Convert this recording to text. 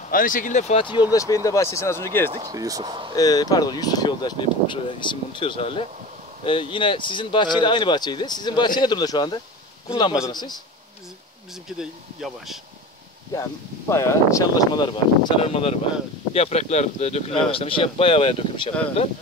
Aynı şekilde Fatih Yoldaş Bey'in de bahçesini az önce gezdik. Yusuf. Pardon, Yusuf Yoldaş Bey, isim unutuyoruz hala. Yine sizin bahçeyle aynı bahçeydi. Sizin bahçe ne durumda şu anda? Kullanmadınız siz. Bizimki de yavaş. Yani bayağı çallaşmalar var, sararmalar var. Evet. Yapraklar dökülmeye başlamış. Evet. Bayağı bayağı dökülmüş yapraklar.